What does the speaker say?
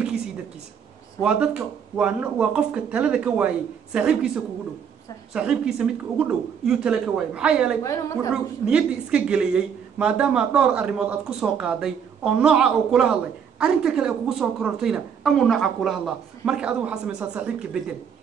Dalkiisa iyo dadkiisa. Waa dadka, waa qofka talada ka waayey saaxiibkiisa kugu dhow. Saaxiibkiisa midka ugu dhow iyuu tala ka waayey, maxaa yeelay Waa inuu markaa wuxuu niyadda iska geliyey maadaama dhowr arrimood aad ku soo qaaday oo nooca uu kula hadlay, arrinta kale ee kugu soo korortayna amuu nooca kula hadlaa. Marka adigu waxaa samaysaa saaxiibka bedel.